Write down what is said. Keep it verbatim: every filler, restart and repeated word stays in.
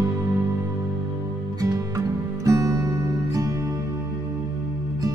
(no speech)